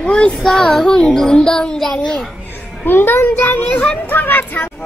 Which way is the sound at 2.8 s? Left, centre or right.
Left.